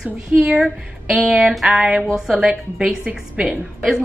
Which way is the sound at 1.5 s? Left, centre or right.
Centre.